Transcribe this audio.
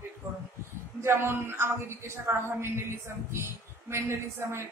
করুন। যেমন আমাকে জিজ্ঞাসা করা হয় মেন্ডেলিজম কি, মেন্ডেলিজমের